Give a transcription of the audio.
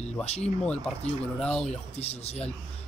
Batllismo, del Partido Colorado y la Justicia Social.